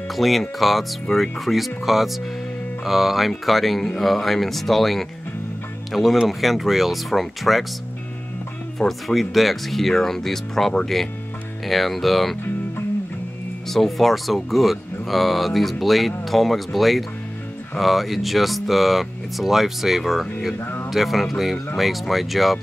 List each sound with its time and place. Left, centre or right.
0.1 s speech: centre
8.7 s speech: centre
13.7 s speech: centre
20.5 s speech: left
20.9 s speech: centre